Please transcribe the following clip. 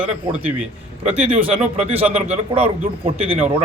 ಕೊಡ್ತೀವಿ. ಪ್ರತಿ ದಿವಸನೂ, ಪ್ರತಿ ಸಂದರ್ಭದಲ್ಲೂ ಕೂಡ ಅವ್ರಿಗೆ ದುಡ್ಡು ಕೊಟ್ಟಿದ್ದೀನಿ ಅವ್ರು.